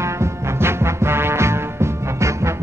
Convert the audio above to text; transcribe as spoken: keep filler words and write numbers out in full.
(no speech)